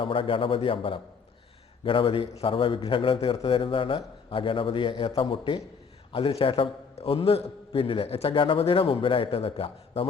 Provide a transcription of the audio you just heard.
നമ്മുടെ ഗണപതി അമ്പലം. ഗണപതി സർവ്വവിഘ്നങ്ങളും തീർത്തു തരുന്നതാണ്. ആ ഗണപതിയെ ഏത്തം മുട്ടി അതിനുശേഷം ഒന്ന് പിന്നിൽ വെച്ചാൽ ഗണപതിയുടെ മുമ്പിലായിട്ട് നിൽക്കുക. നമ്മൾ.